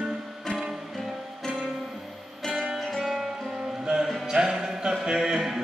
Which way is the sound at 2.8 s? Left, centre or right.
Centre.